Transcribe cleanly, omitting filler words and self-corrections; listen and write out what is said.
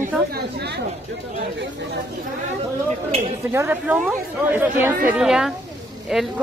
El señor de plomo es quien sería el